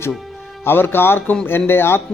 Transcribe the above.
അവർക്കാർക്കും എന്റെ.